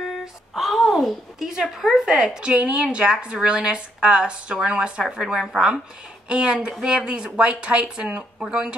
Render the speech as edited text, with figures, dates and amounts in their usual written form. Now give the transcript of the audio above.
Oh, these are perfect. Janie and Jack is a really nice store in West Hartford where I'm from. And they have these white tights, and we're going to